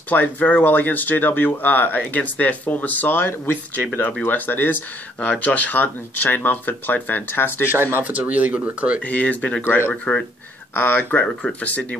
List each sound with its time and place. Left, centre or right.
0.1 s speech: left
7.7 s speech: right
8.0 s speech: centre
9.0 s speech: centre
9.7 s speech: left